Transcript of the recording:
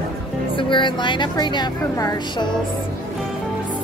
So we're in line up right now for Marshalls.